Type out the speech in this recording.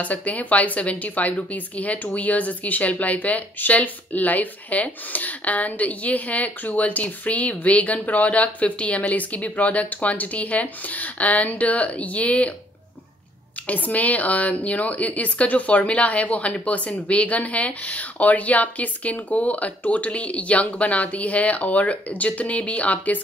सकते हैं। 575 रुपीज़ की है, 2 इयर्स इसकी शेल्फ लाइफ है। एंड ये है cruelty free vegan product, 50 ml इसकी भी प्रोडक्ट क्वांटिटी है। एंड ये इसमें इसका जो फॉर्मूला है वो 100% वेगन है और ये आपकी स्किन को टोटली यंग बनाती है और जितने भी आपके